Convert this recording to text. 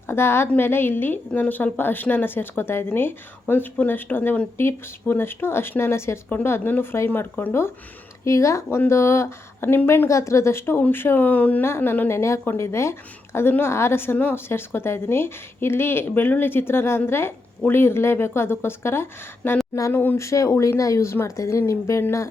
ಅದಾದಮೇಲೆ ಇಲ್ಲಿ ನಾನು ಸ್ವಲ್ಪ ಅರಿಶಿಣನ ಸೇರಿಸ್ಕೊತಾ ಇದ್ದೀನಿ. ಒಂದು ಸ್ಪೂನಷ್ಟು, ಅಂದರೆ 1 ಟೀ ಸ್ಪೂನಷ್ಟು ಅರಿಶಿಣನ ಸೇರಿಸ್ಕೊಂಡು ಅದನ್ನು ಫ್ರೈ ಮಾಡಿಕೊಂಡು, ಈಗ ಒಂದು ನಿಂಬೆಹಣ್ಣು ಗಾತ್ರದಷ್ಟು ಹುಣಸೆ ಹಣ್ಣನ್ನ ನಾನು ನೆನೆ ಹಾಕ್ಕೊಂಡಿದ್ದೆ, ಅದನ್ನು ಆ ರಸನೂ ಸೇರಿಸ್ಕೊತಾ ಇದ್ದೀನಿ. ಇಲ್ಲಿ ಬೆಳ್ಳುಳ್ಳಿ ಚಿತ್ರಾನ್ನ ಅಂದರೆ ಹುಳಿ ಇರಲೇಬೇಕು, ಅದಕ್ಕೋಸ್ಕರ ನಾನು ಹುಣಸೆ ಹುಳಿನ ಯೂಸ್ ಮಾಡ್ತಾಯಿದ್ದೀನಿ, ನಿಂಬೆಹಣ್ಣನ್ನ.